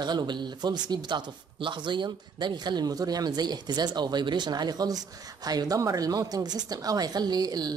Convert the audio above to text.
بال full speed بتاعته لحظيا، ده بيخلي الموتور يعمل زي اهتزاز أو vibration عالي خالص، هيدمر ال mounting system أو هيخلي.